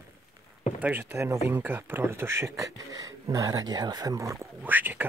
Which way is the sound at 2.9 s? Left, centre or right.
Right.